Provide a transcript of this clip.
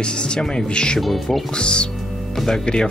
Системой, вещевой бокс, подогрев.